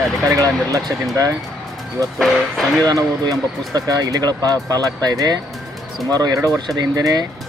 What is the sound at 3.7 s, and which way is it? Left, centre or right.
Speech, right.